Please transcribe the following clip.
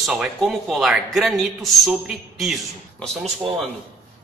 Pessoal, é como colar granito sobre piso. Nós estamos colando.